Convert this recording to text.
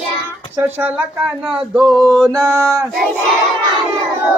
सशाला कान दोन.